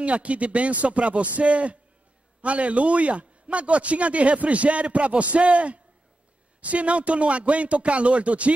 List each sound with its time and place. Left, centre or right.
0.0 s a man's voice: right